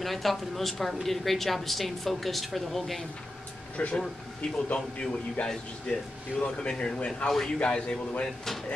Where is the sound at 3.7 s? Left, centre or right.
Left.